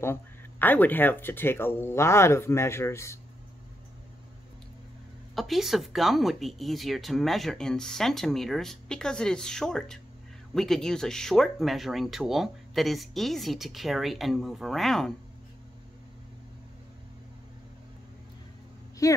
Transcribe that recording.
I would have to take a lot of measures. A piece of gum would be easier to measure in centimeters because it is short. We could use a short measuring tool that is easy to carry and move around. Here